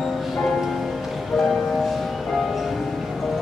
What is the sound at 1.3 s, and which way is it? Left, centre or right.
Music, centre.